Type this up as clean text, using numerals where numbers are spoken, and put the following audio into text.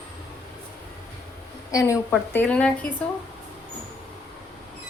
એની ઉપર તેલ નાખીશું.